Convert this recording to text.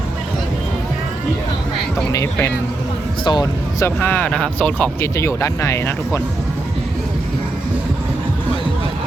ตรงนี้เป็นโซนเสื้อผ้านะครับ โซนของกินจะอยู่ด้านในนะทุกคน